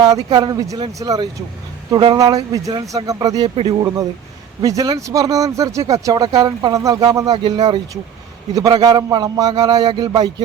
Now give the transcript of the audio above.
പരാതിക്കാരൻ വിജിലൻസിൽ അറിയിച്ചു. തുടർന്നാണ് വിജിലൻസ് സംഘം പ്രതിയെ പിടികൂടുന്നത്. വിജിലൻസ് പറഞ്ഞതനുസരിച്ച് കച്ചവടക്കാരൻ പണം നൽകാമെന്ന് അഖിലിനെ അറിയിച്ചു. ഇതുപ്രകാരം പണം വാങ്ങാനായി അഖിൽ ബൈക്കിൽ